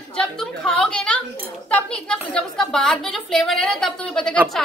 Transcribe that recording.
जब तुम खाओगे ना तब नहीं इतना, जब उसका बाद में जो फ्लेवर है ना तब तुम्हें पता।